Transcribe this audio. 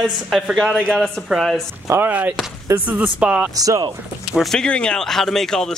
I forgot I got a surprise. All right, this is the spot. So, we're figuring out how to make all this